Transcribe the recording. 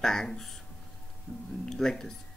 Tags like this.